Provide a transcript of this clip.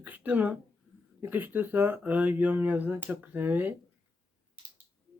Yakıştı mı? Yakıştıysa yorum yazın. Çok güzel.